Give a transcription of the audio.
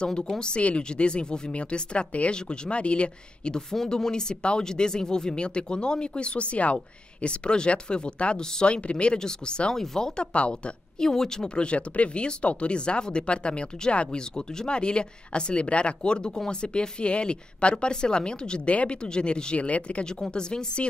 Do Conselho de Desenvolvimento Estratégico de Marília e do Fundo Municipal de Desenvolvimento Econômico e Social. Esse projeto foi votado só em primeira discussão e volta à pauta. E o último projeto previsto autorizava o Departamento de Água e Esgoto de Marília a celebrar acordo com a CPFL para o parcelamento de débito de energia elétrica de contas vencidas.